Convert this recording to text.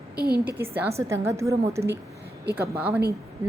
ఈ ఇంటికి శాశ్వతంగా దూరం అవుతుంది. ఇక బావని.